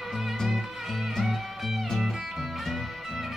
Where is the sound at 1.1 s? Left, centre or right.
Centre.